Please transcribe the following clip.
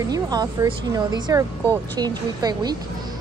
New offers, you know, these are go change week by week.